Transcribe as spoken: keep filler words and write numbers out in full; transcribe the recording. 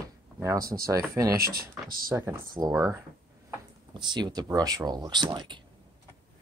Now since I finished the second floor, let's see what the brush roll looks like.